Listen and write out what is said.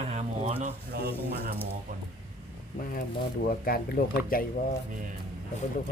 หาหมอเนาะเราต้องมาหาหมอก่อน มาหาหมอดูอาการเป็นโรคหัวใจบ่ แม่น เป็นโรค